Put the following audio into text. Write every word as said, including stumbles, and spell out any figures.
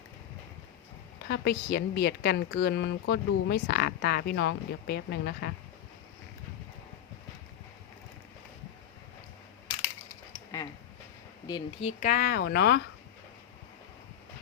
ถ้าไปเขียนเบียดกันเกินมันก็ดูไม่สะอาดตาพี่น้อง เดี๋ยวแป๊บหนึ่งนะคะ อ่ะ เด่นที่เก้าเนาะ